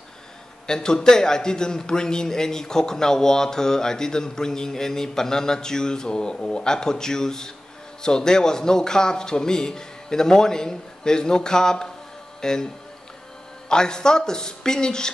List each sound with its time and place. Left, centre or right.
0.7 s a man's voice: centre
13.7 s a man's voice: centre